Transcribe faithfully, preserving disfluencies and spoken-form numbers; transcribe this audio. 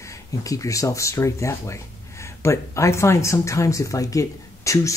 and keep yourself straight that way. But I find sometimes if I get too